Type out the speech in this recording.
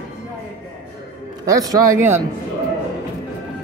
Let's try again.